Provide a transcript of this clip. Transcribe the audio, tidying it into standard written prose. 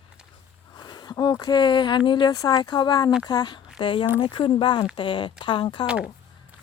โอเค อันนี้เลี้ยวซ้ายเข้าบ้านนะคะ แต่ยังไม่ขึ้นบ้านแต่ทางเข้า